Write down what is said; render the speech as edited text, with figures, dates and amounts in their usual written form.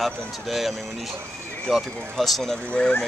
Happened today. I mean, when you get a lot of people hustling everywhere,